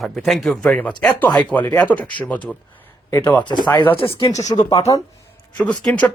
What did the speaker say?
থাকবে। Thank you very much. এত high quality, এত টেকসই মজবুত। এটাও আছে, সাইজ আছে। স্ক্রিনশট শুধু পাঠান, শুধু স্ক্রিনশট।